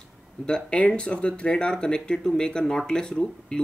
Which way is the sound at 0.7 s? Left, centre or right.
Left.